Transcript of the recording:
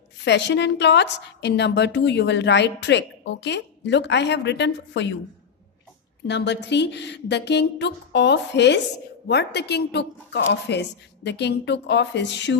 Fashion and clothes. In number 2, you will write trick. Okay, look, I have written for you. Number 3, the king took off his, what the king took off his? The king took off his shoe.